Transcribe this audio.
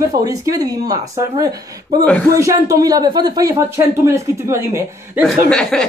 Per favore iscrivetevi in massa, proprio 200.000, fagli fare 100.000 iscritti prima di me. Detto questo,